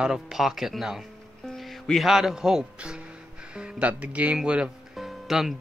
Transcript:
Out of pocket now. We had hoped that the game would have done